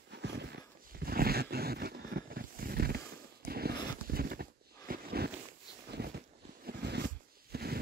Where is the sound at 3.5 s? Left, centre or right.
Right.